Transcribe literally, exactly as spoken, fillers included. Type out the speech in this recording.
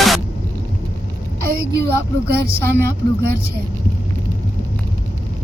આવી ગયું આપણું ઘર, સામે આપણું ઘર છે.